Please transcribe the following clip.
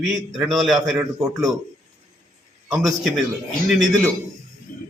ఇవి 252 కోట్లు అమృత్ స్కీమ్ నిధులు. ఇన్ని నిధులు.